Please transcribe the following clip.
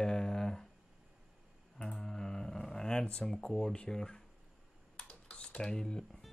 Add some code here. Style.